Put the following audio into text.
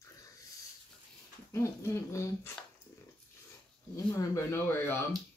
I better nowhere, y'all.